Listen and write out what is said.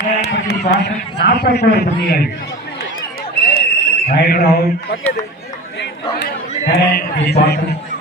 41 புள்ளிகள். Raider out. Spartan.